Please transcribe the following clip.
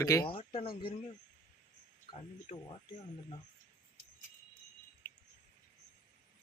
ஓட்டை இருங்க, கண்ணுக்கிட்ட ஓட்டையா வந்துடலாம்.